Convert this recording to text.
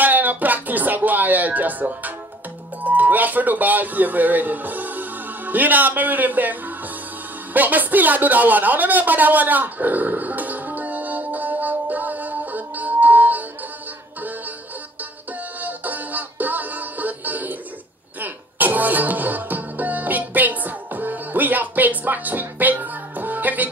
No practice I go on right here, so. We have to do ball game already now. You know, I read them. But me still I do that one. I remember that one. Big Benz. We have Benz, match with Benz. Heavy.